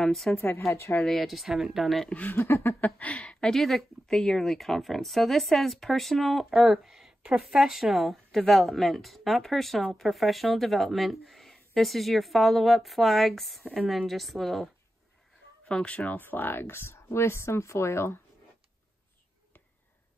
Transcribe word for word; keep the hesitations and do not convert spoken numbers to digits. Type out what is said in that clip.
Um, since I've had Charlie, I just haven't done it. I do the, the yearly conference. So this says personal or professional development, not personal, professional development. This is your follow-up flags and then just little functional flags with some foil.